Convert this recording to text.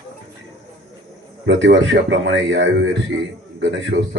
प्रतिवर्षाप्रमाणे यावर्षी गणेशोत्सव.